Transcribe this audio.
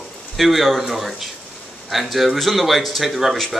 Here we are in Norwich, and we was on the way to take the rubbish back.